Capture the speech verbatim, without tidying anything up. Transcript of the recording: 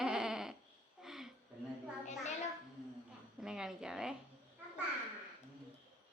എന്നെ കാണിക്കാവേ.